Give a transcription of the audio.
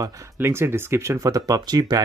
Links in description for the PUBG.